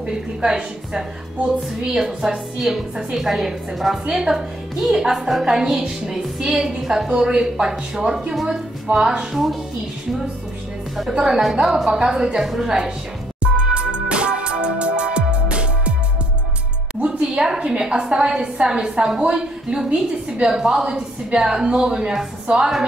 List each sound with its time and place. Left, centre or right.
0.0 s a woman's voice: centre
2.6 s a woman's voice: centre
11.1 s a woman's voice: centre
13.4 s music: right
17.0 s music: right
17.5 s a woman's voice: centre
20.4 s a woman's voice: centre